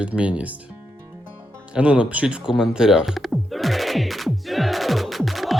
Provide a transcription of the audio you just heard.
Відмінність? Ану, напишіть в коментарях.